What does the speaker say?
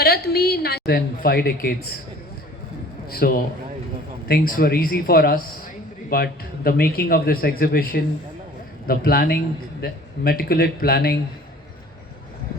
परत मी Than 5 decades. So things were easy for us, but the making of this exhibition, the planning, the meticulous planning.